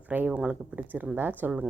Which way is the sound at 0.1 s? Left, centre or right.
Right.